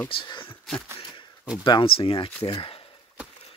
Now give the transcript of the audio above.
Folks. A little balancing act there.